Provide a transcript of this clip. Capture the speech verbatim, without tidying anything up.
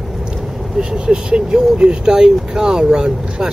This is the Saint George's Day car run.